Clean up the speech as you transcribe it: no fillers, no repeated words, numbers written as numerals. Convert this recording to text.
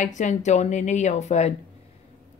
Eggs and done in the oven.